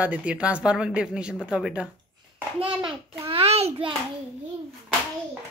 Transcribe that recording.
देती है। ट्रांसफार्मर की डेफिनेशन बताओ बेटा।